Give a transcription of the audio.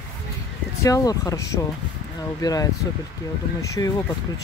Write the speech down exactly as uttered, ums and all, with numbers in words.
Сиалор хорошо убирает сопельки. Я думаю, еще его подключить.